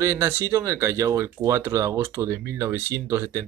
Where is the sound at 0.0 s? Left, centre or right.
Right.